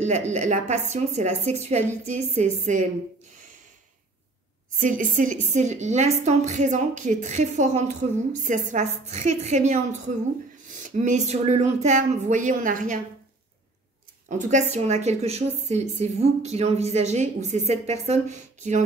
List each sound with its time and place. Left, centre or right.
0.3 s a woman's voice: right
4.7 s a woman's voice: right
14.5 s a woman's voice: right